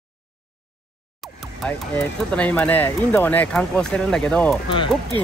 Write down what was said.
はい、ちょっとね今ねインドをね観光してるんだけど、ゴッキー。